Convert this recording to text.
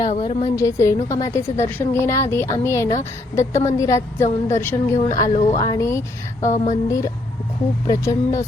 म्हणजेच रेणुका मातेचं दर्शन घेण्याआधी आम्ही आहे ना दत्त मंदिरात जाऊन दर्शन घेऊन आलो आणि मंदिर खूप प्रचंड.